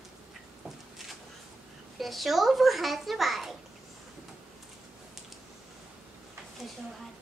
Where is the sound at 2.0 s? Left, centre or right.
Centre.